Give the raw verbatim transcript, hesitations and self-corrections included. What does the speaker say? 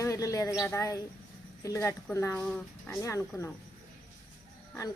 ఇల్లు లేదు కదా, ఇల్లు కట్టుకుందాము అని అనుకున్నాం. అను.